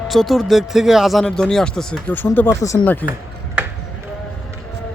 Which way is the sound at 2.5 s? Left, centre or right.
Left.